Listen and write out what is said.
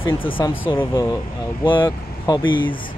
Into some sort of a work, hobbies.